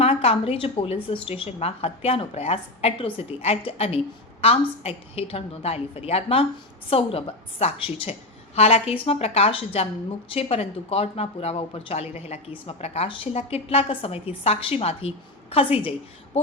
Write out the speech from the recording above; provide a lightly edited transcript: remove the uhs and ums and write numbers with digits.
Kamrej police સ્ટેશનમાં હત્યાનો પ્રયાસ, એટ્રોસિટી એક્ટ અને આર્મ્સ એક્ટ હેઠળ નોંધાયેલી ફરિયાદમાં સૌરભ સાક્ષી છે. હાલ આ કેસમાં પ્રકાશ જામીન મુક્ત છે, પરંતુ કોર્ટમાં પુરાવા ઉપર ચાલી રહેલા કેસમાં પ્રકાશ છેલ્લા કેટલાક સમયથી સાક્ષીમાંથી ખસી જઈ.